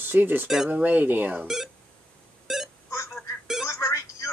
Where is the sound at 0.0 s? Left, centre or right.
Right.